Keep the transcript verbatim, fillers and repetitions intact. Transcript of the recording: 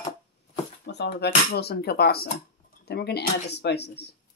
with all the vegetables and kielbasa. Then we're gonna add the spices.